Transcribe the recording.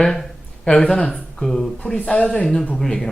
그러니까 여기서는 그 풀이 쌓여져 있는 부분을 얘기하는.